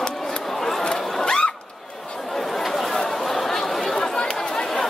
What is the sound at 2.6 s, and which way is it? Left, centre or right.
Chatter, centre.